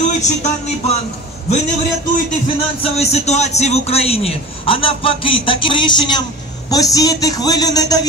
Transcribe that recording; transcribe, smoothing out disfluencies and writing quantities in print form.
Ліквідуючи даний банк, ви не врятуєте фінансової ситуації в Україні, а навпаки, таким рішенням посієте хвилю недовіри.